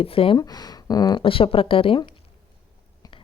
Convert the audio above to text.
आहे अशा प्रकारे.